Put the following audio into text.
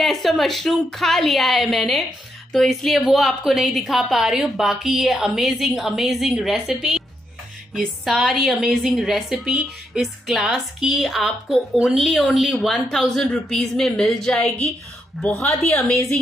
ऐसा मशरूम खा लिया है मैंने, तो इसलिए वो आपको नहीं दिखा पा रही हूँ। बाकी ये amazing amazing recipe, ये सारी अमेजिंग रेसिपी इस क्लास की आपको ओनली 1000 रुपीज में मिल जाएगी। बहुत ही अमेजिंग।